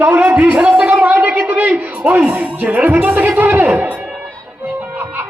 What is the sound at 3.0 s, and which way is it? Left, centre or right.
Music, right.